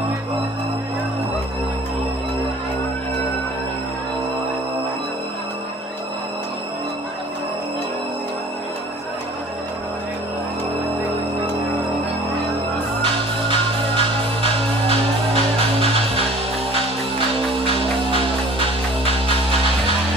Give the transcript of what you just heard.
(no speech)